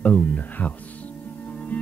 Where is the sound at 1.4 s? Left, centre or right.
Left.